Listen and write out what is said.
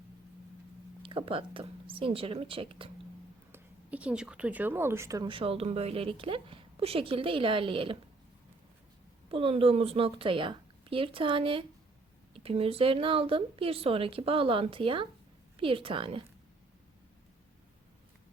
Kapattım. Zincirimi çektim. İkinci kutucuğumu oluşturmuş oldum böylelikle. Bu şekilde ilerleyelim. Bulunduğumuz noktaya bir tane ipimi üzerine aldım. Bir sonraki bağlantıya bir tane.